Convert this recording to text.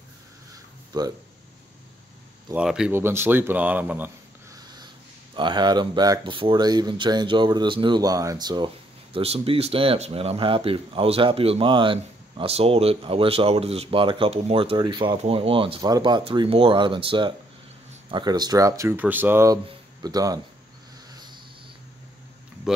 But a lot of people have been sleeping on them, and I had them back before they even changed over to this new line. So there's some beast amps, man. I'm happy. I was happy with mine. I sold it. I wish I would have just bought a couple more 35.1s. If I'd have bought three more, I'd have been set. I could have strapped two per sub, but done.